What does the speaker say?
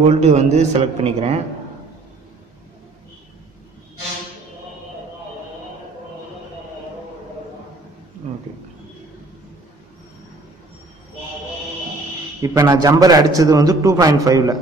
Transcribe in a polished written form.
Volt வந்து select பண்ணிக்கிறேன். Okay, இப்போ நான் ஜம்பர் அடித்தது வந்து 2.5ல்.